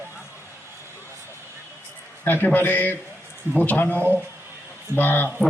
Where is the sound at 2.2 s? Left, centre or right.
Left.